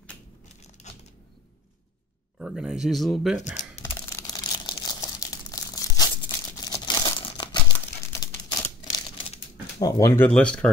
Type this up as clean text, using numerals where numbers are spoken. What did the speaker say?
Organize these a little bit. Well, one good list card.